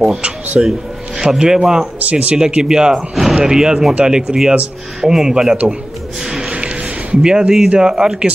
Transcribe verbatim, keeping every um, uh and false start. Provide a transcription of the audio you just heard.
صحیح. په دویمه سلسله کې بیا د ریاض متعلق، ریاض عموم غلطو. بیا دی د هر.